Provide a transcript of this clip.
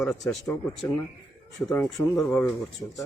করার চেষ্টাও করছেন না। সুতরাং সুন্দরভাবে ভোট চলছে।